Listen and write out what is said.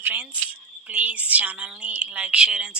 Friends, please ఛానల్ని like, share and.